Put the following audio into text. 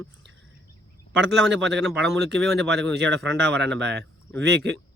படத்தில் வந்து பார்த்துக்கிட்டா படம் முழுக்கவே வந்து பார்த்துக்கணும் விஜயோட ஃப்ரெண்டாக வர நம்ம விவேக்.